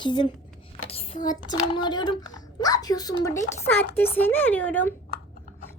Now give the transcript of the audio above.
İkizim. 2 saattir onu arıyorum. Ne yapıyorsun burada? 2 saattir seni arıyorum.